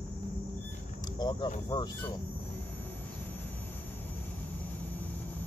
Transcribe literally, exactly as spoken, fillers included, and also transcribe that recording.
Oh, I got reverse too.